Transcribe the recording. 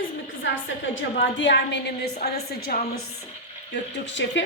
Mi kızarsak acaba? Diğer menümüz, ara sıcağımız Göktürk şefim.